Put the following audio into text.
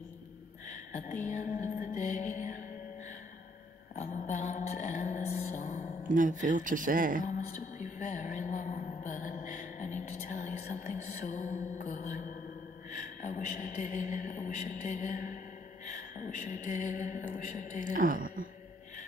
At the end of the day, I'm about to end this song. No filters there. Promised to be very long, but I need to tell you something so good. I wish I did, I wish I did, I wish I did, I wish I did. Oh.